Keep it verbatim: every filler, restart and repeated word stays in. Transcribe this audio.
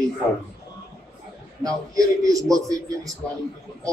Forward. Now here it is what F A T F is planning to.